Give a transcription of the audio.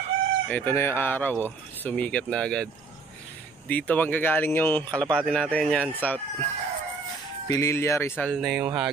Ito na yung araw, oh. Sumikat na agad. Dito manggagaling yung kalapati natin yan, South Pililla Rizal na yung.